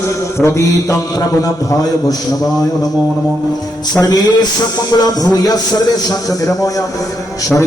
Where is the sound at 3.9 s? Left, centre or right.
Left.